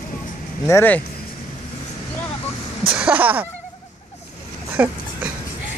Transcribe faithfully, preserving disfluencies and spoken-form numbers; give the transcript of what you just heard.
Nere?